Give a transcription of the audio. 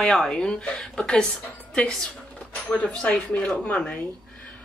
My own, because this would have saved me a lot of money.